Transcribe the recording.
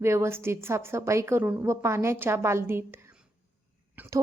व्यवस्थित साफसफाई करून व पाण्याच्या बालदीत.